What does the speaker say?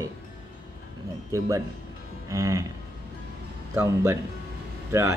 Chữ bình, công bình. Rồi.